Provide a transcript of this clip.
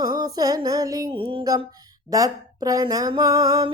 நாசனலிங்கம் தத்பிரணமாமி.